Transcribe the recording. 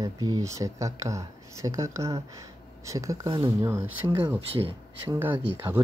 비 세까까, 세까까, 세까까는요, 생각 없이 생각이 가버려.